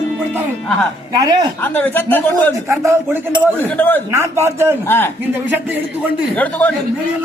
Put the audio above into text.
கொடுத்தார்கள். யாரு? அந்த விஷத்தை கொண்டு வந்து கர்த்தாவை கொடுக்கின்ற போது நான் பார்த்தேன். இந்த விஷத்தை எடுத்துக்கொண்டு எடுத்துக்கொண்டு. என் மேனியெல்லாம்.